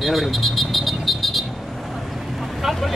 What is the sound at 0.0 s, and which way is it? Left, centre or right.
Vehicle, centre.